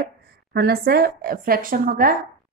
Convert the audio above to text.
होने से फ्रैक्शन होगा।